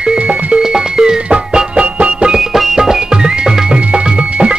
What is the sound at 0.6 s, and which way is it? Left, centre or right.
Music, centre.